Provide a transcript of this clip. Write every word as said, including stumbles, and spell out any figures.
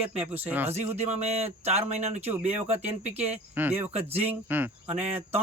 મેં આપ્યું છે. હજી સુધીમાં મેં ચાર મહિનાનું થયું, બે વખત એનપીકે, બે વખત ઝીંક હમ. અને ત્રણ.